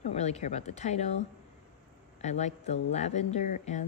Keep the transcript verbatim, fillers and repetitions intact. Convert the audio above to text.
Don't really care about the title. I like the lavender and